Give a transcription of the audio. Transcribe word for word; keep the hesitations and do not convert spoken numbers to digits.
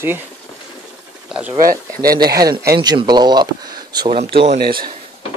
See? Lazarette. And then they had an engine blow up. So what I'm doing is